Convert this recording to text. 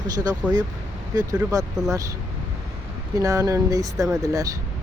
Poşete koyup götürüp attılar. Binanın önünde istemediler.